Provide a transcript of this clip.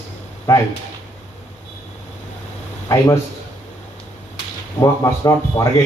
Time, I must not forget.